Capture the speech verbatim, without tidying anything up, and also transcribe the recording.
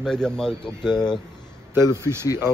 Mediamarkt op de televisie.